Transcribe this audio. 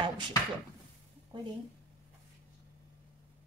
150克，归零。